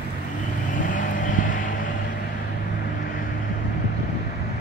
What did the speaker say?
(no speech)